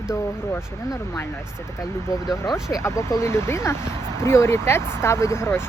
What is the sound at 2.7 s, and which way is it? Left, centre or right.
Speech, left.